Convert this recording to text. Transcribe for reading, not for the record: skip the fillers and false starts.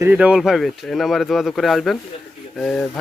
3558 এই নাম্বারে যোগাযোগ করে আসবেন।